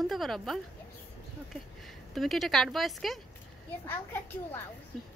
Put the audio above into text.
বন্ধ করো আব্বা। ওকে, তুমি কি এটা কাটবো আজকে? Yes, I'll cut two laus.